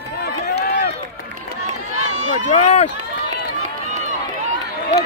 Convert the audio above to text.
Come on, Josh!